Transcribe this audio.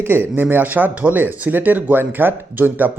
থেকে নেমে আসা ঢলে সিলেটের গোয়াইনঘাট, জৈন্তাপুর।